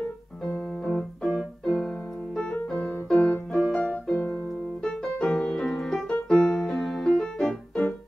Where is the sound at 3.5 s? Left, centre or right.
Centre.